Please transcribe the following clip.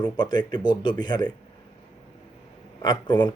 রূপাতে একটি বৌদ্ধ বিহারে আক্রমণ।